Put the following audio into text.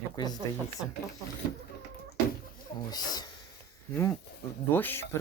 Якось здається. Ось. Ну, дощ.